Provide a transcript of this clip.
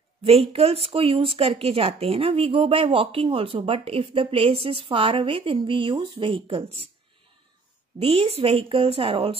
Vehicles को use करके जाते हैं ना. We go by walking also, but if the place is far away, then we use vehicles. These vehicles are also